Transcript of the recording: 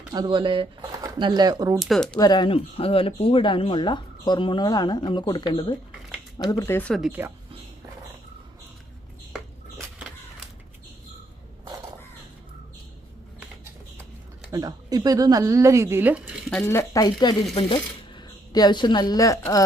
അതുപോലെ നല്ല റൂട്ട് വരാനും അതുപോലെ പൂവിടാനുമുള്ള ഹോർമോണുകളാണ് നമ്മൾ കൊടുക്കേണ്ടത്. അത് പ്രത്യേകം ശ്രദ്ധിക്കുക. കണ്ടോ, ഇപ്പോൾ ഇത് നല്ല രീതിയിൽ നല്ല ടൈറ്റായിട്ട് ഇരിപ്പുണ്ട്. അത്യാവശ്യം നല്ല